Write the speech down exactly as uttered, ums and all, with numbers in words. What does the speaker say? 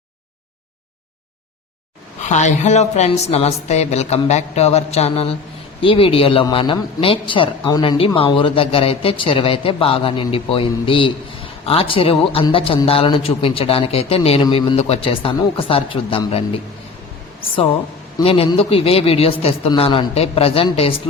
Hi hello friends, నమస్తే, welcome back to our channel. ఈ వీడియోలో మనం నేచర్, అవునండి, మా ఊరు దగ్గర అయితే చెరువు అయితే బాగా నిండిపోయింది. ఆ చెరువు అందచందాలను చూపించడానికైతే నేను మీ ముందుకు వచ్చేసాను. ఒకసారి చూద్దాం రండి. సో నేను ఎందుకు ఇవే వీడియోస్ తెస్తున్నాను అంటే ప్రజెంట్ డేస్లో.